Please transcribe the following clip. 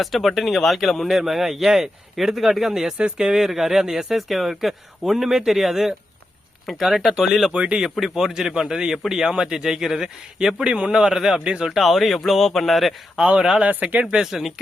கஷ்டப்பட்டு நீங்க வாழ்க்கையில முன்னேறுமாங்க. ஏன் எடுத்துக்காட்டுக்கு அந்த எஸ்எஸ்கேவே இருக்காரு. அந்த எஸ்எஸ்கேவுக்கு ஒண்ணுமே தெரியாது. கரெக்டா தொழில போயிட்டு எப்படி போர்ஜரி பண்றது, எப்படி ஏமாத்தி ஜெயிக்கிறது, எப்படி முன்ன வர்றது அப்படின்னு சொல்லிட்டு அவரும் எவ்வளவோ பண்ணாரு. அவரால் செகண்ட் பிளேஸ்ல நிக்க.